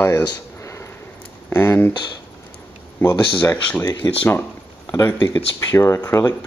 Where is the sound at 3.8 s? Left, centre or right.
Left.